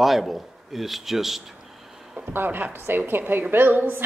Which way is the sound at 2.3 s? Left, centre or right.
Right.